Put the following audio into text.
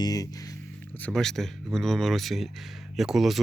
І оце бачите, в минулому році яку лозу.